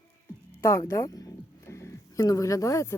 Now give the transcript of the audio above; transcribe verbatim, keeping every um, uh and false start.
Так, да? І, ну, виглядає це.